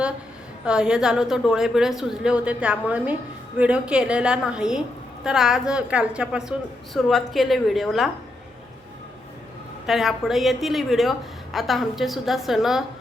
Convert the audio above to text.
हे झालं होतं, डोळे बिळे सुजले होते, त्यामुळे मी व्हिडिओ केलेला नाही. तर आज कालच्यापासून सुरुवात केली व्हिडिओला, तर ह्यापुढे येतील व्हिडिओ. आता आमचेसुद्धा सण.